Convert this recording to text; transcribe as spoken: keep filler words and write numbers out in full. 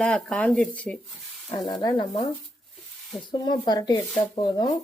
காஞ்சிருச்சு. அதனால் நம்ம சும்மா பரட்டி எடுத்தால் போதும்.